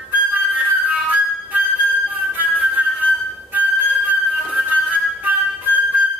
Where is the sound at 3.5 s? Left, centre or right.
Right.